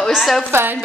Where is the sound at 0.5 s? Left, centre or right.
Right.